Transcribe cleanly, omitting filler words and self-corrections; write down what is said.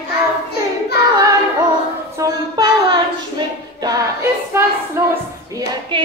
Auf den Bauernhof zum Bauern Schmidt, da ist was los. Wir gehen.